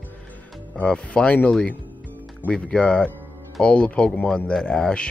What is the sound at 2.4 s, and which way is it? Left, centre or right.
Speech, centre.